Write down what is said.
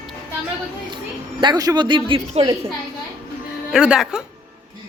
আমরা কোথায় এসেছি? দেখো, শুভদীপ গিফট করেছে, একটু দেখো।